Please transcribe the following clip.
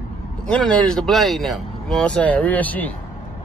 The internet is the blade now. You know what I'm saying? Real shit.